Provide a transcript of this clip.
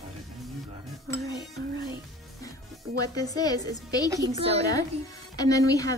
All right, all right. What this is, is baking soda, and then we have